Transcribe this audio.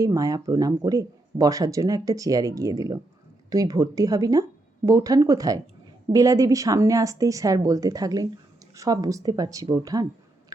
মায়া প্রণাম করে বসার জন্য একটা চেয়ারে গিয়ে দিল। তুই ভর্তি হবি না? বৌঠান কোথায়? বেলাদেবী সামনে আসতেই স্যার বলতে থাকলেন, সব বুঝতে পারছি বৌঠান।